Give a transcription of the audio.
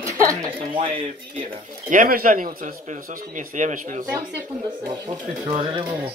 Nu este moaie pielea. Ia mergi, Daniuță, pe jos, cum este, ia mergi pe jos. Stai o secundă să... Mă put picioarele, mă.